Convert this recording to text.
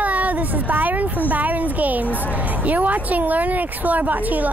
Hello, this is Byron from Byron's Games. You're watching Learn and Explore, brought to you